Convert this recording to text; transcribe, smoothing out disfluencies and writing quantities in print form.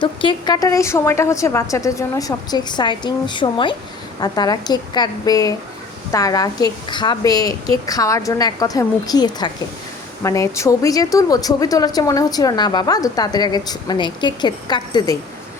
তো কেক কাটার এই সময়টা হচ্ছে বাচ্চাদের জন্য সবচেয়ে এক্সাইটিং সময়। আর তারা কেক কাটবে, তারা কেক খাবে, কেক খাওয়ার জন্য এক কথায় মুখিয়ে থাকে। মানে ছবি যে তুলবো, ছবি তোলার চেয়ে মনে হচ্ছিল না বাবা তো তাড়াতাড়ি আগে মানে কেক কাটতে দেই।